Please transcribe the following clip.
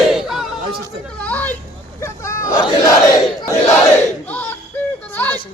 కార్మికుల ఐక్యత!